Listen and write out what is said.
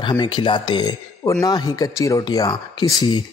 हमें खिलाते और ना ही कच्ची रोटियां किसी।